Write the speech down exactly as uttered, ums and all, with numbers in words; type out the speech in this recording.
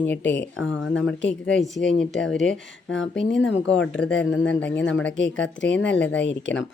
കഴിഞ്ഞിട്ടേ, നമ്മുടെ കേക്ക് കഴിച്ച് കഴിഞ്ഞിട്ട് അവർ പിന്നെയും നമുക്ക് ഓർഡർ തരണമെന്നുണ്ടെങ്കിൽ നമ്മുടെ കേക്ക് അത്രയും നല്ലതായിരിക്കണം.